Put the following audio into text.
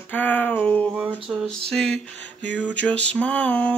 Power to see you just smile.